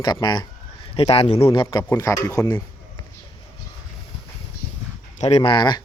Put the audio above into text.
กลับมา ให้ตาลอยู่นู่นครับกับคนขับอีกคนหนึ่ง ถ้าได้มานะ